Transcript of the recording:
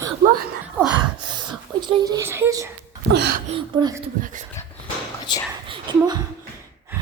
Lan. Ah. Hayır hayır hayır hayır. Ah. Bıraktı bıraktı bıraktı. Kaç. Kim o?